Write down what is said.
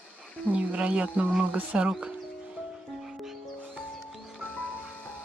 Невероятно много сорок.